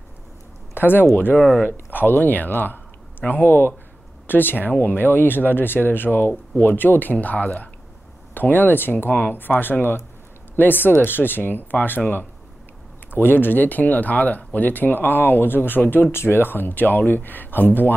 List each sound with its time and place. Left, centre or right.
0.7 s speech: left
13.1 s speech: left